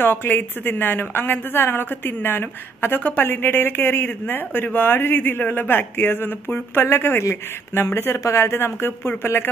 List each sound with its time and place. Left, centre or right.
0.0 s a woman's voice: left